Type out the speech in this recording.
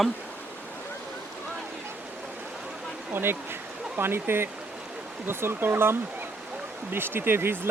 অনেক পানিতে গোসল করলাম, বৃষ্টিতে ভিজলাম।